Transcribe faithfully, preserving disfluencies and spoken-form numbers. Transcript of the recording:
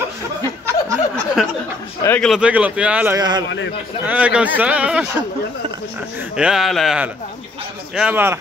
اقلط اقلط. يا هلا يا هلا. عليكم السلام. يا هلا يا هلا يا مرحبا.